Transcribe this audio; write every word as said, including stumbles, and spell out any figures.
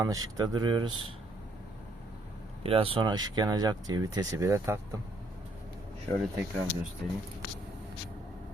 An ışıkta duruyoruz. Biraz sonra ışık yanacak diye vitesi bire taktım. Şöyle tekrar göstereyim.